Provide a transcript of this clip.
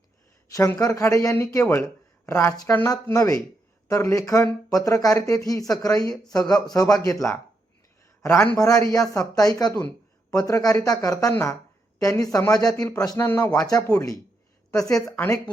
शंकर खाडे यांनी केवळ राजकारणात नव्हे तर लेखन, पत्रकारितेतही सक्रिय सहभाग घेतला. रानभरारी या साप्ताहिकातून पत्रकारिता करताना त्यांनी समाजातील प्रश्नांना वाचा फोडली. तसेच अनेक.